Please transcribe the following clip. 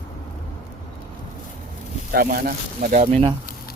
Tama na, madami na.